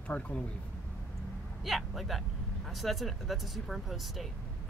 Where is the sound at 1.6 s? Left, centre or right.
Centre.